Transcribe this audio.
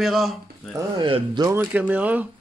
Caméra. Ouais. Ah, dans la caméra.